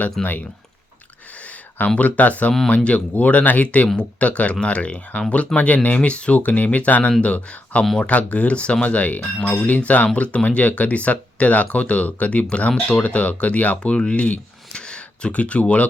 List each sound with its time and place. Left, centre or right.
0.2 s speech: centre
1.4 s a sound: left
2.0 s speech: left